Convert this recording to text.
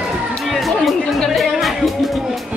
พวกมึงกินกันได้ยังไง